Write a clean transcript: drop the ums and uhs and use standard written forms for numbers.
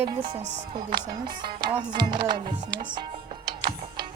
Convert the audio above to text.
Sıkıldıysanız ama hızlandırabilirsiniz.